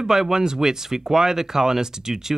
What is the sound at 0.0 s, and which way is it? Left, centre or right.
Speech, centre.